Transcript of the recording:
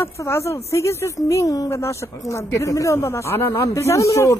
Азыр 800 миңден ашык, 1 миллиондон ашык. Анан анын 1,5 миллион.